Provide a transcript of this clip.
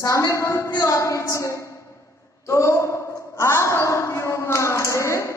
સામે પંક્તિઓ આપી છે, તો આ પંક્તિઓમાં આપણે